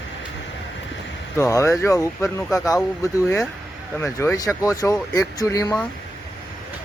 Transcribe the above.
તો હવે જો ઉપરનું કાંક આવું બધું છે, તમે જોઈ શકો છો એકચ્યુઅલીમાં.